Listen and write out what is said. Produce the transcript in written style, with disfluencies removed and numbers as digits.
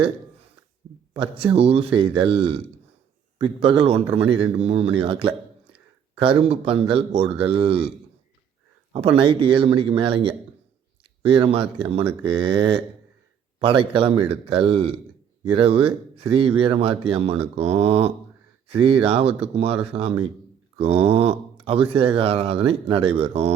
பச்சை உரு செய்தல். பிற்பகல் 1:30 மணி 2-3 மணி வாக்கில் கரும்பு பந்தல் போடுதல். அப்புறம் நைட்டு 7 மணிக்கு மேலேங்க வீரமாத்தி அம்மனுக்கு படைக்கலம் எடுத்தல். இரவு ஸ்ரீ வீரமாத்தி அம்மனுக்கும் ஸ்ரீ ராவத்து குமாரசாமிக்கும் அபிஷேக ஆராதனை நடைபெறும்.